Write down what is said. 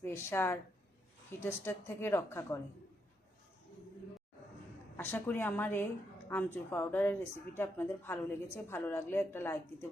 Pressure, heatstroke থেকে রক্ষা করে। আশা করি আমার এই আমচুর পাউডারের রেসিপিটা আপনাদের ভালো লেগেছে। ভালো লাগলে একটা লাইক দিতে।